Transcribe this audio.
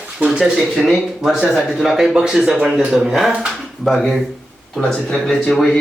पुढच्या शैक्षणिक वर्षासाठी तुला काही बक्षीस पण देतो मी. हा, बघ, हे तुला चित्रकलेची वही.